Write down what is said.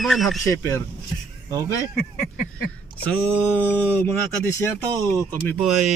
Half shepherd. Okay? So, mga kadisyerto, kami po ay